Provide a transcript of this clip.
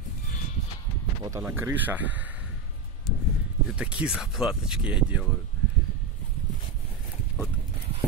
Вот она крыша. И такие заплаточки я делаю. Вот.